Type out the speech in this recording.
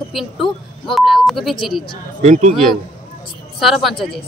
ପିଣ୍ଟୁ ମୋ ବ୍ଲାଉଜକୁ ବି ଚିରିଛି। ପିଣ୍ଟୁ କିଏ? ସରପଞ୍ଚ ଯିଏ।